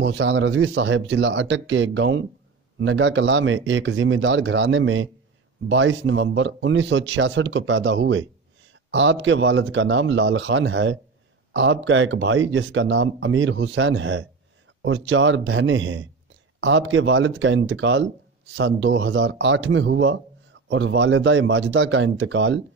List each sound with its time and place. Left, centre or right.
0.0 s speech: right